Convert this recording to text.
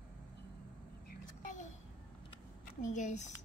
Nih guys.